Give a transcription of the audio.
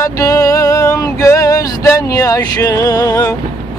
Gözden yaşı.